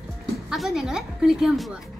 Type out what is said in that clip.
അപ്പോൾ ഞങ്ങൾ കുളിക്കാൻ പോവാം.